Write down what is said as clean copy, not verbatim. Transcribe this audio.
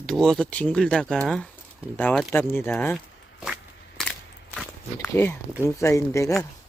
누워서 뒹굴다가 나왔답니다. 이렇게 눈 쌓인 데가.